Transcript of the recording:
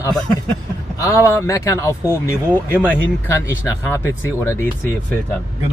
Aber meckern auf hohem Niveau. Immerhin kann ich nach HPC oder DC filtern.